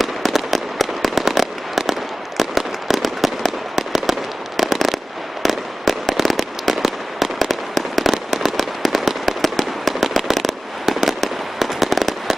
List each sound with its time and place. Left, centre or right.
0.0 s fireworks: centre
7.3 s fireworks: centre
8.1 s fireworks: centre